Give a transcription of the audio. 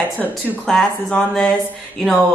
I took 2 classes on this, you know.